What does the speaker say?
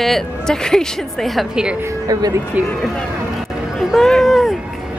The decorations they have here are really cute. Look!